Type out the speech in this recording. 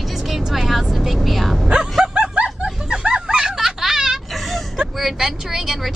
He just came to my house to pick me up. We're adventuring and we're